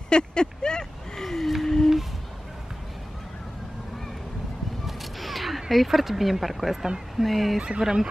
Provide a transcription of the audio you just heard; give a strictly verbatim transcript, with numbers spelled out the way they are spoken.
E foarte bine în parcul ăsta. Noi savurăm.